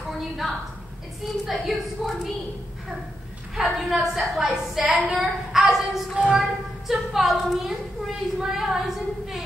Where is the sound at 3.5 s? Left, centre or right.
Centre.